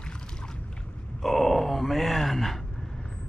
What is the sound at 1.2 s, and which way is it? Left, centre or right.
Groan, centre.